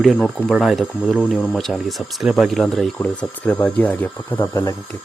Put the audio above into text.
Video ನೋಡ್ಕೊಂಬರೋಣ. ಇದಕ್ಕೂ ಮೊದಲು ನೀವು ನಮ್ಮ ಚಾನಲ್ಗೆ ಸಬ್ಸ್ಕ್ರೈಬ್ ಆಗಿಲ್ಲ ಅಂದರೆ ಈ ಕೂಡಲೇ ಸಬ್ಸ್ಕ್ರೈಬ್ ಆಗಿ, ಹಾಗೆ ಪಕ್ಕದ bell icon click.